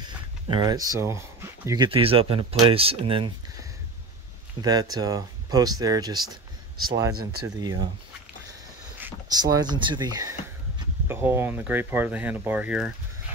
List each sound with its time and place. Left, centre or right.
0.0 s speech: centre
7.4 s speech: centre
9.0 s speech: centre